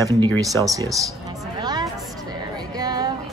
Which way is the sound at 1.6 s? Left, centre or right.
Centre.